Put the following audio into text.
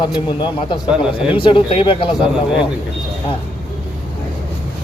ನಿಮ್ಮನ್ನು ಮಾತಾಡ್ಸ್ಬೇಕಲ್ಲ ಸರ್, ನಿಮ್ಮ side ತೆಗಿಬೇಕಲ್ಲ sir ನಾವು. ಹೇಳ್ತೀನಿ ಕೇಳಿ ಸರ್. ಹಾಂ.